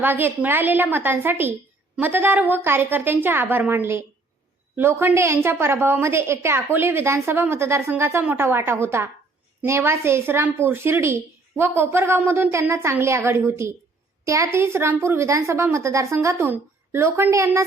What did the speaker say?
घेत मिळालेल्या मतांसाठी मतदार व कार्यकर्त्यांचे आभार मानले. लोखंडे यांच्या पराभवामध्ये एकट्या अकोले विधानसभा मतदारसंघाचा मोठा वाटा होता. नेवासे, श्रीरामपूर, शिर्डी व कोपरगावमधून त्यांना चांगली आघाडी होती. त्यातही श्रीरामपूर विधानसभा मतदारसंघातून लोखंडे यांना